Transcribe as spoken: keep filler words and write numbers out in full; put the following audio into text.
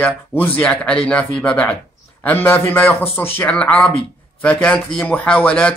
وزعت علينا فيما بعد. أما فيما يخص الشعر العربي فكانت لي محاولات.